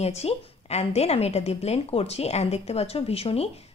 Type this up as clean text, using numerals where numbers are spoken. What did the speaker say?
নিয়েছি and then আমি এটা দিয়ে ব্লেন্ড করছি। অ্যান্ড দেখতে পাচ্ছ ভীষণই